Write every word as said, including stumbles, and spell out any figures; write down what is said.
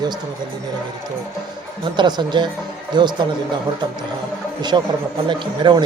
ದೇವಸ್ಥಾನದಲ್ಲಿ ನೆರವೇರಿತು. ನಂತರ ಸಂಜೆ ದೇವಸ್ಥಾನದಿಂದ ಹೊರಟಂತಹ ವಿಶ್ವಕರ್ಮ ಪಲ್ಲಕ್ಕಿ ಮೆರವಣಿಗೆ.